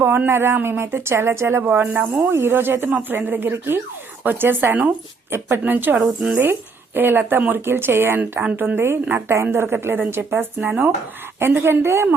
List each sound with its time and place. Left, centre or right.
0.3 s speech: right
6.0 s speech: centre
6.3 s speech: right